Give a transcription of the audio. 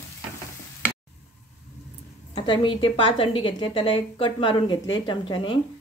आता मी इथे 5 अंडी घेतले, त्याला एक कट मारून घेतले चमच्याने.